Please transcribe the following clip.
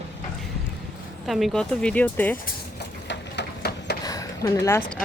তো আমি গত ভিডিওতে মানে লাস্ট।